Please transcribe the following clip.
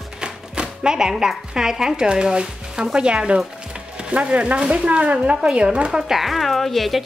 Mấy bạn đặt 2 tháng trời rồi không có giao được. Nó không biết nó có giờ nó có trả về cho.